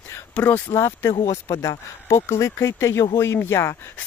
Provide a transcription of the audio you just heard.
Прославте Господа, покликайте Його ім'я.